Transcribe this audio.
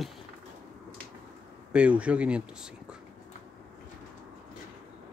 Peugeot 505.